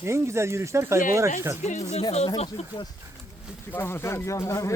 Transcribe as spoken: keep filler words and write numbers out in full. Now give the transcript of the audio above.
En güzel yürüyüşler kaybolarak çıkar. Çıkarız nasıl olsa. Çıkacağız. Çıkamasak jandarma.